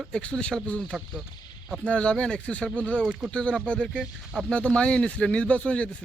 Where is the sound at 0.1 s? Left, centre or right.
Left.